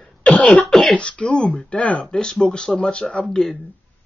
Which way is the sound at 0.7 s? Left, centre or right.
Centre.